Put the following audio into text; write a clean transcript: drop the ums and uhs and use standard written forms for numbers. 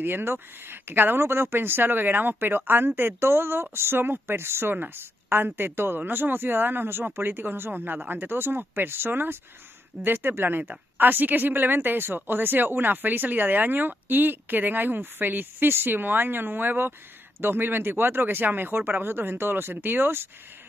Pidiendo que cada uno podemos pensar lo que queramos, pero ante todo somos personas. Ante todo. No somos ciudadanos, no somos políticos, no somos nada. Ante todo somos personas de este planeta. Así que simplemente eso, os deseo una feliz salida de año y que tengáis un felicísimo año nuevo 2024, que sea mejor para vosotros en todos los sentidos.